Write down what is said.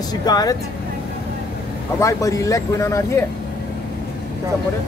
She got it. All right, but the elect going on out here. Somebody?